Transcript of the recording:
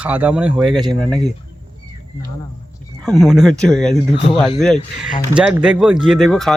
খাওয়া দাওয়া মানে হয়ে গেছে ইমরান নাকি? না না, মনে হচ্ছে হয়ে গেছে, দুটো বাজতে যাই। যাক দেখবো, গিয়ে দেখবো খাওয়া।